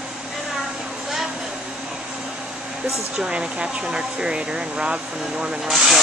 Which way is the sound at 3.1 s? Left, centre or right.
Centre.